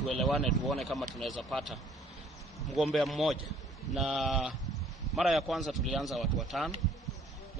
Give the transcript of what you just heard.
Tuelewane, tuone kama tunaweza pata mgombea mmoja, na mara ya kwanza tulianza watu watano.